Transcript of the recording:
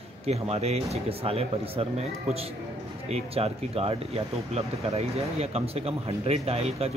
कि हमारे चिकित्सालय परिसर में कुछ 1-4 की गार्ड या तो उपलब्ध कराई जाए या कम से कम 100 डायल का जो।